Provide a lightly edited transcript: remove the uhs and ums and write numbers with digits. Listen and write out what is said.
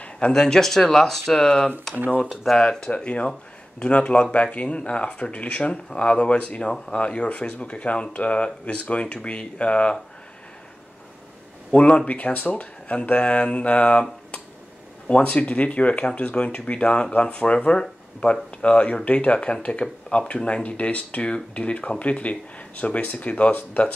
And then just a last note that do not log back in after deletion, otherwise your Facebook account is going to be will not be cancelled. And then once you delete, your account is going to be gone forever, but your data can take up to 90 days to delete completely. So basically that's